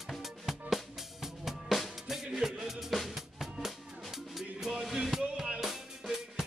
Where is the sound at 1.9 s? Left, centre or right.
Centre.